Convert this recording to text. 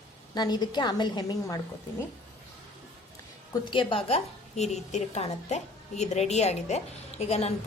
ನಾನು ಇದಕ್ಕೆ ಆಮೇಲೆ ಹೆಮ್ಮಿಂಗ್ ಮಾಡ್ಕೋತೀನಿ. ಕುತ್ತಿಗೆ ಭಾಗ ಈ ರೀತಿ ಕಾಣುತ್ತೆ. ಇದು ರೆಡಿಯಾಗಿದೆ. ಈಗ ನಾನು.